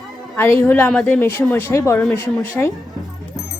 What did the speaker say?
আর এই হলো আমাদের মেসোমশাই, বড় মেসোমশাই।